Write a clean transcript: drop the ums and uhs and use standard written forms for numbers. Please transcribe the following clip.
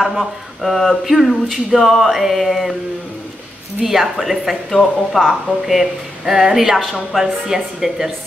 Marmo più lucido e via quell'effetto opaco che rilascia un qualsiasi detersivo.